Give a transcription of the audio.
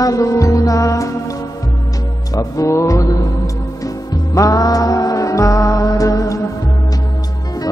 Luna va buono, mare, mare.